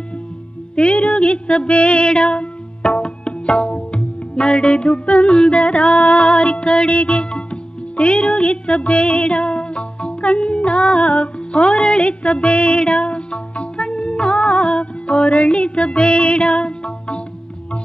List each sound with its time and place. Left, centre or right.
0.7 s music: left